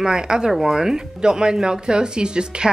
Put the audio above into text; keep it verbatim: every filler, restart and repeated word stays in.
My other one, don't mind Milquetoast, he's just cat.